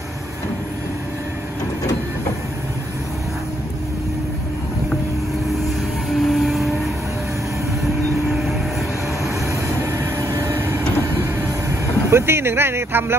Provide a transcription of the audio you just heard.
พื้นที่ 1 ไร่นี่ทำแล้ว